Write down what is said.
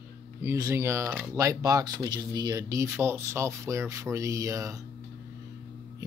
I'm using Lightbox, which is the default software for the.